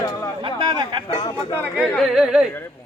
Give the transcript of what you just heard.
கத்தாத, கத்தாத, மத்தால கேட்கும். டேய் டேய் டேய்.